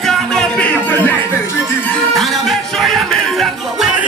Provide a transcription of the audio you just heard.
Talk about people then. Make sure you build that.